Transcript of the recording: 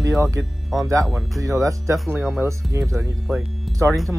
I'll get on that one, because, you know, that's definitely on my list of games that I need to play. Starting tomorrow.